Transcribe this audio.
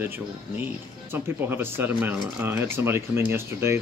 Individual need. Some people have a set amount. I had somebody come in yesterday.